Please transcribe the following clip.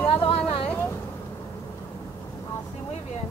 Cuidado, Ana, ¿eh? Así, muy bien.